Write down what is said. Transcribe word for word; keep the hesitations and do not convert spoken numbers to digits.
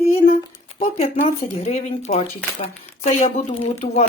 По п'ятнадцять гривень пачечка. Це я буду готувати.